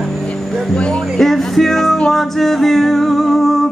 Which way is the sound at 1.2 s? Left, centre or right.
Centre.